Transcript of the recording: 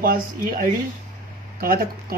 पास ये आईडी कहाँ तक।